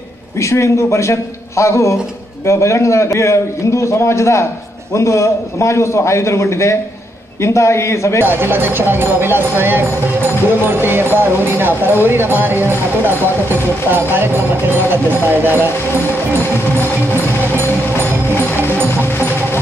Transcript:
ವಿಶ್ವ ಹಿಂದೂ ಪರಿಷತ್ ಹಾಗೂ ಬಜರಂಗ ಹಿಂದೂ ಸಮಾಜದ ಒಂದು ಸಮಾಜೋತ್ಸವ ಆಯೋಜನೆಗೊಂಡಿದೆ. ಇಂತಹ ಈ ಸಭೆ ಜಿಲ್ಲಾಧ್ಯಕ್ಷರಾಗಿರುವ ವಿಲಾಸ್ ನಾಯಕ್, ಗುರುಮೂರ್ತಿ ಹೆಬ್ಬಾರ್ ಊರಿನ ಪರ ಊರಿನ ಮಹನೀಯರನ್ನು ಕೂಡ ಸ್ವಾಗತಿಸುತ್ತಾ ಕಾರ್ಯಕ್ರಮಕ್ಕೆ ಸ್ವಾಗತಿಸ್ತಾ ಇದ್ದಾರೆ.